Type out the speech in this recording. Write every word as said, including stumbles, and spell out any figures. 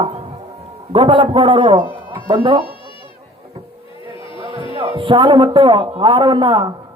ಗೋಪಾಲಪ್ಪ ಗೌಡರು ಬಂದು ಶಾಲು ಮತ್ತು ಹಾರವನ್ನ.